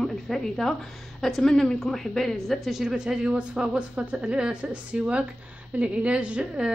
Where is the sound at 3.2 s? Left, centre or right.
Right.